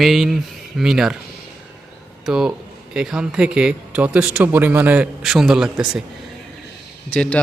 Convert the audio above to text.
Main মিনার। তো এখান থেকে যথেষ্ট পরিমাণে সুন্দর লাগতেছে, যেটা।